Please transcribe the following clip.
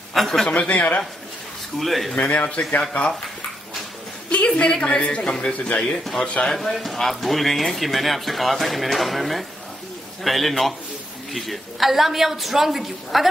आपको समझ नहीं आ रहा? स्कूल है। मैंने आपसे क्या कहा? प्लीज मेरे कमरे से जाइए। और शायद आप भूल गई हैं कि मैंने आपसे कहा था कि मेरे कमरे में पहले नॉक कीजिए। अल्लाह मियां, what's wrong with you? अगर